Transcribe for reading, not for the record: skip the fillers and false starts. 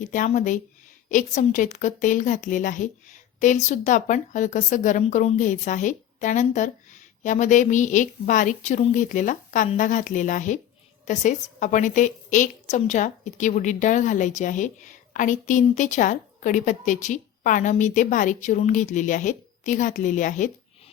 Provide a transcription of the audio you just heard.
की त्यामध्ये 1 चमचा इतकं तेल घातलेलं आहे. तेलसुद्धा आपण हलकंसं गरम करून घ्यायचं आहे. त्यानंतर यामध्ये मी एक बारीक चिरून घेतलेला कांदा घातलेला आहे. तसेच आपण इथे 1 चमचा इतकी उडीद डाळ घालायची आहे आणि 3 ते 4 कढीपत्त्याची पानं मी ते बारीक चिरून घेतलेली आहेत, ती घातलेली आहेत.